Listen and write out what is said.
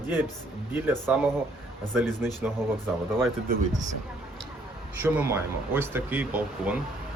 Біля самого залізничного вокзалу. Давайте дивитися. Що ми маємо? Ось такий балкон.